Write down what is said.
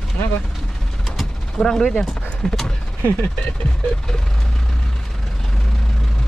Kenapa? Kurang duitnya.